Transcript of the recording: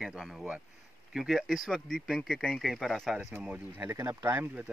तो हमें हुआ, क्योंकि इस वक्त भी पिंक के कहीं कहीं पर आसार इसमें मौजूद हैं। लेकिन अब टाइम जो है।